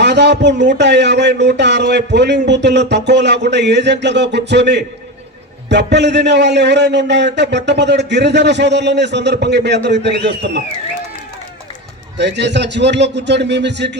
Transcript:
దాదాపు 150, 160 పోలింగ్ బూతుల్లో తక్కువ లేకుండా ఏజెంట్లుగా కూర్చొని దెబ్బలు తినే వాళ్ళు ఎవరైనా ఉన్నారంటే మొట్టమొదటి గిరిజన సోదరులని సందర్భంగా మీ అందరికీ తెలియజేస్తున్నా. దయచేసి ఆ చివరిలో కూర్చోండి, మీ మీ సీట్లు.